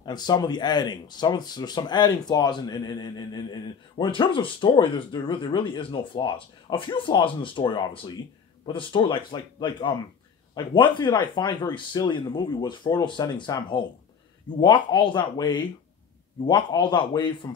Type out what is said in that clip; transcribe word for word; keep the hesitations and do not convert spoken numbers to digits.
And some of the editing. Some of, there's some editing flaws in, in, in, in, in, in, in where in terms of story, there's there really, there really is no flaws. A few flaws in the story, obviously, but the story, like like like um like one thing that I find very silly in the movie was Frodo sending Sam home. You walk all that way, you walk all that way from.